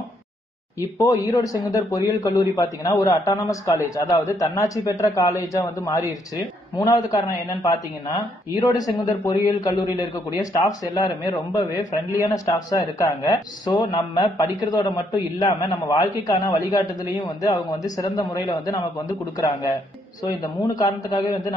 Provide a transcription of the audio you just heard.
இப்போ ஈரோடு செங்குந்தர் பொறியியல் கல்லூரி பாத்தீங்கன்னா ஒரு அட்டானமஸ் காலேஜ், அதாவது தன்னாட்சி பெற்ற காலேஜா வந்து மாறிடுச்சு. மூணாவது காரணம் என்னன்னு பாத்தீங்கன்னா, ஈரோடு செங்குந்தர் பொறியியல் கல்லூரியில இருக்கக்கூடிய ஸ்டாஃப்ஸ் எல்லாருமே ரொம்பவே ஃப்ரெண்ட்லியான ஸ்டாஃப்ஸா இருக்காங்க. சோ நம்ம படிக்கிறதோட மட்டும் இல்லாம நம்ம வாழ்க்கைக்கான வழிகாட்டுதலையும் வந்து அவங்க வந்து சிறந்த முறையில வந்து நமக்கு வந்து கொடுக்குறாங்க. சோ இந்த மூணு காரணத்துக்காகவே வந்து.